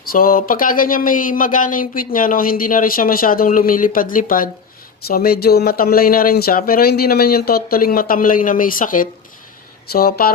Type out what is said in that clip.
So pagka ganyan may magana yung puwit niya, no, hindi na rin siya masyadong lumilipad-lipad. So medyo matamlay na rin siya, pero hindi naman yung totaling matamlay na may sakit. So para